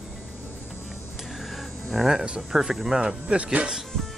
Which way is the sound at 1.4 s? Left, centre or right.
Centre.